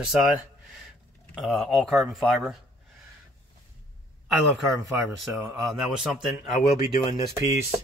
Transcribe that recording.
Side, all carbon fiber. I love carbon fiber, so that was something I will be doing this piece.